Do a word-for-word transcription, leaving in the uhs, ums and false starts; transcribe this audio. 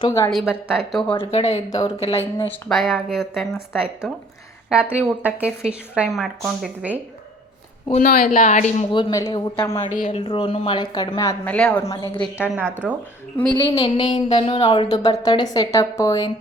ಗಾಳಿ ಬರ್ತಾಯಿತ್ತು. ಹೊರಗಡೆ ಇದ್ದವ್ರಿಗೆಲ್ಲ ಇನ್ನೂ ಎಷ್ಟು ಭಯ ಆಗಿರುತ್ತೆ ಅನ್ನಿಸ್ತಾಯಿತ್ತು. ರಾತ್ರಿ ಊಟಕ್ಕೆ ಫಿಶ್ ಫ್ರೈ ಮಾಡ್ಕೊಂಡಿದ್ವಿ. ಊನೋ ಎಲ್ಲ ಆಡಿ ಮುಗಿದ್ಮೇಲೆ ಊಟ ಮಾಡಿ ಎಲ್ಲರೂ ಮಳೆ ಕಡಿಮೆ ಆದಮೇಲೆ ಅವ್ರ ಮನೆಗೆ ರಿಟರ್ನ್ ಆದರು. ಮಿಲಿ ನಿನ್ನೆಯಿಂದನೂ ಅವಳದು ಬರ್ತಡೇ ಸೆಟಪ್ಪು ಏನು.